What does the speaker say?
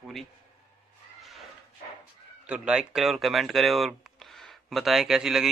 पूरी। तो लाइक करें और कमेंट करें और बताएं कैसी लगी।